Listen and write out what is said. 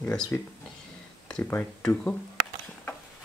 USB 3.2 को।